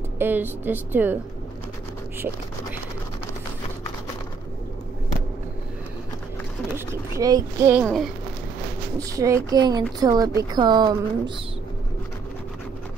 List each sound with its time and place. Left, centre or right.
0.2 s speech: centre
2.1 s speech: centre
6.9 s speech: centre
7.8 s speech: centre
8.9 s speech: centre